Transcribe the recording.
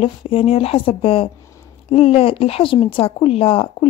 يعني على حسب الحجم نتاع كل.